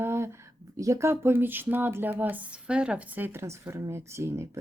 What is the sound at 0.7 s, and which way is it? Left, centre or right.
Speech, right.